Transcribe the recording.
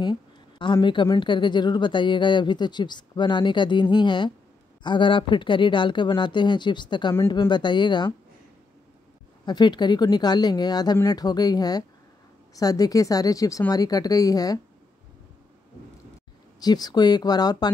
हमें कमेंट करके ज़रूर बताइएगा। अभी तो चिप्स बनाने का दिन ही है। अगर आप फिटकरी डाल के बनाते हैं चिप्स तो कमेंट में बताइएगा। अब फिटकरी को निकाल लेंगे। आधा मिनट हो गई है। साथ देखिए सारे चिप्स हमारी कट गई है। चिप्स को एक बार और पानी।